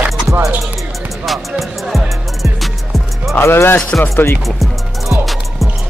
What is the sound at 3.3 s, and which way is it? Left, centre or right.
Speech, left.